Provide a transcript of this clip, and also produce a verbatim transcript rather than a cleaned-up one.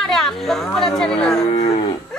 रहे आपको कुकर अच्छा नहीं लगा।